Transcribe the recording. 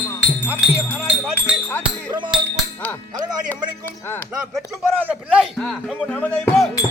அப்படியே ஆராய்ந்து பார்த்து பிரமாவுக்கும் கலைவாணி அம்மனுக்கும் நான் பெற்றும் பெறாத பிள்ளை நம்ம நமதெய்வம்.